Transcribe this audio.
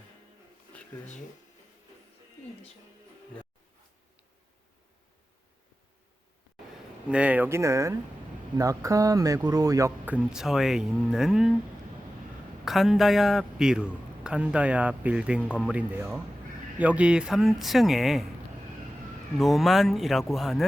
いいでしょ。 네, 여기는 나카메구로역 근처에 있는 칸다야 비루, 칸다야 빌딩 건물인데요. 여기 3층에 노만이라고 하는